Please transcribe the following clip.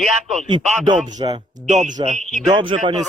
Ja to zbadam. Dobrze, dobrze, dobrze, panie.